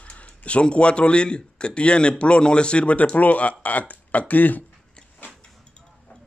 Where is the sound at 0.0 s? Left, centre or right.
Left.